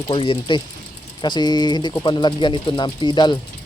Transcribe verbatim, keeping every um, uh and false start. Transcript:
Kuryente. Kasi hindi ko pa nalagyan ito ng pedal.